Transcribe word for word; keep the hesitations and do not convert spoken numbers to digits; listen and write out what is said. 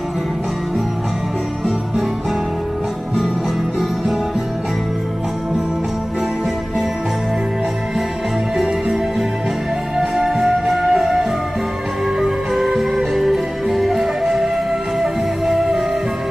(no speech)